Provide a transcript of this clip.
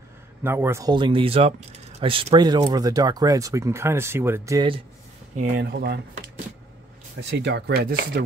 Not worth holding these up. I sprayed it over the dark red so we can kind of see what it did. And hold on. I say dark red. This is the